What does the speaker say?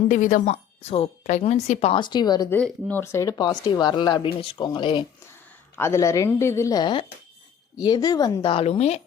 விதமாக. So pregnancy positive வருது, இன்னொரு சைடு பாசிட்டிவ் வரல அப்படின்னு வச்சுக்கோங்களேன். அதில் ரெண்டு இதில் எது வந்தாலுமே.